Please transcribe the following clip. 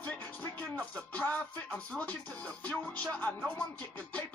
Speaking of the profit, I'm looking to the future. I know I'm getting paper.